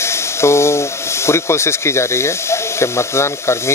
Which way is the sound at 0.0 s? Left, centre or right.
Left.